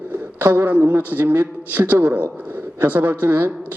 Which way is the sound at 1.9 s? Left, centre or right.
Right.